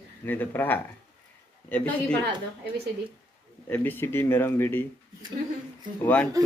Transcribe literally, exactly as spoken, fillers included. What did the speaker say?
ᱱᱩᱭ ᱫᱚ ᱯᱟᱲᱦᱟᱜ A B C D. ᱯᱟᱲᱦᱟᱜ ᱫᱚ A B C D. A B C D ᱢᱮᱨᱚᱢ ᱵᱷᱤᱰᱤ वन।